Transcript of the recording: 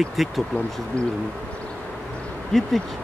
Tek tek toplamışız bu ürünü. Gittik.